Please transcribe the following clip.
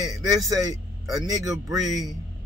Let's say a nigga bring